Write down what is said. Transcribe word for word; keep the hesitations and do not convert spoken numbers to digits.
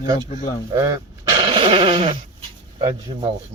Nie ma problemu. E, a dzisiaj mało.